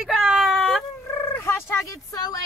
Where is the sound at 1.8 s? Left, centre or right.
Left.